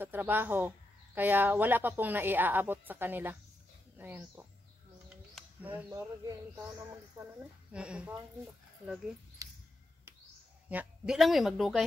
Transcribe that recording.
Sa trabaho. Kaya wala pa pong naiaabot sa kanila. Ayan po. Mara gyud taon na magkuan na. Lagi. Nya, di lang may magdugay.